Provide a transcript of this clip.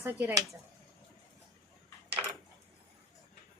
असा चिरायचा.